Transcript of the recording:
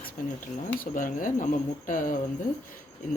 Mix பண்ணி விட்டுடலாம். So பாருங்கள், நம்ம முட்டை வந்து இந்த